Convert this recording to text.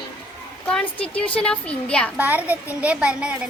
Constitution of India. ഭാരതത്തിന്റെ ഭരണഘടന.